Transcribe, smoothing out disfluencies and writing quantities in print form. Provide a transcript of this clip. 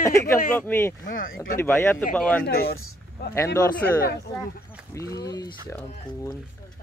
Ikan Pop Mie. Nanti dibayar tuh Pak Wan. Endorse. Ih, ya ampun.